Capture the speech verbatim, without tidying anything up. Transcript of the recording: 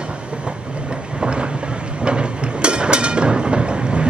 (no speech)